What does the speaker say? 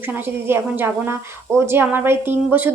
আছে দিদি, এখন যাবো না। ও যে আমার বাড়ি 3 বছর।